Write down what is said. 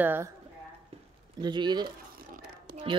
Did you eat it? You